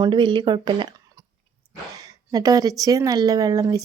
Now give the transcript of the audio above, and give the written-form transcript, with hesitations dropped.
അതുകൊണ്ട് വലിയ കുഴപ്പമില്ല. എന്നിട്ട് ഉരച്ച് നല്ല വെള്ളം.